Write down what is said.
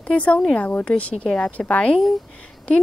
သေဆုံးနေတာကို တွေ့ရှိခဲ့တာဖြစ်ပါတယ်။ ဒီ